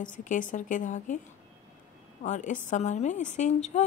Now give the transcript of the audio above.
ऐसे केसर के धागे, और इस समर में इसे एंजॉय।